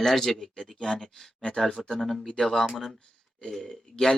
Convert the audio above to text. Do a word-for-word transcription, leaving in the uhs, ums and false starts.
Senelerce bekledik. Yani Metal Fırtına'nın bir devamının e, gel.